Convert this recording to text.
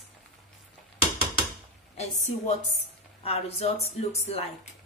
And see what our results looks like.